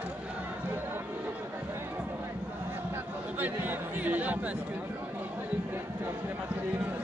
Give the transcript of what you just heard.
On va lui écrire là parce que.